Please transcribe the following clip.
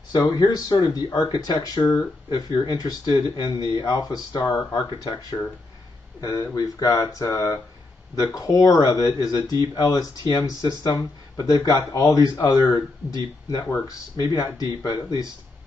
So here's sort of the architecture, if you're interested in the AlphaStar architecture. We've got the core of it is a deep LSTM system, but they've got all these other deep networks, maybe not deep, but at least